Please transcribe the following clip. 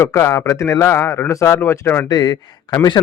యొక్క ప్రతి నెల 2 సార్లు వచ్చేటువంటి కమిషన్.